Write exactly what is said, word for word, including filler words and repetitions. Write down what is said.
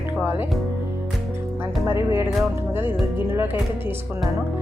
పెట్టుకోవాలి. అంటే మరీ వేడిగా ఉంటుంది కదా, ఇది గిన్నెలోకి అయితే తీసుకున్నాను.